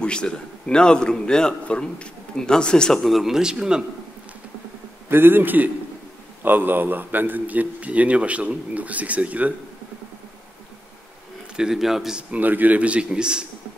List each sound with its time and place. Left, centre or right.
0.0 s a man's voice: centre
5.1 s a man's voice: right
11.5 s a man's voice: centre
12.2 s a man's voice: right